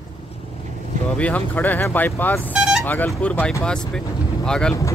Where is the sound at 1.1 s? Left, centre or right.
Centre.